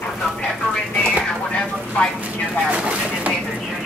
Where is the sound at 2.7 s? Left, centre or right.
Right.